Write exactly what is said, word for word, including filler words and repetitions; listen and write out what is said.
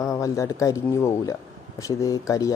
വലുതായിട്ട് കരിഞ്ഞു പോകില്ല. പക്ഷേ ഇത് കരിയാ.